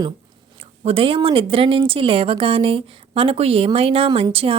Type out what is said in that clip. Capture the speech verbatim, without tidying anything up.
ఉదయము నిద్ర నుంచి లేవగానే మనకు ఏమైనా మంచి.